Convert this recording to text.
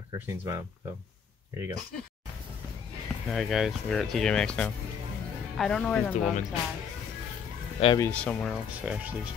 Christine's mom. So here you go. Alright guys, we're at TJ Maxx now. I don't know where the woman. Mugs are. Abby's somewhere else. Ashley's.